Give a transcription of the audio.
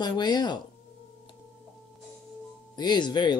My way out. The gate is very